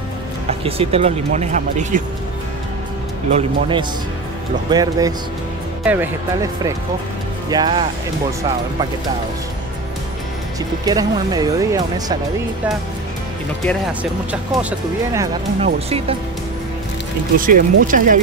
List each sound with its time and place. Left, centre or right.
0.5 s speech: right
3.3 s speech: right
10.9 s speech: centre
14.3 s speech: centre
15.6 s speech: right
17.4 s speech: right